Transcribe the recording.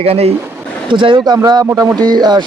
নেই। তো যাই হোক, আমরা মোটামুটি।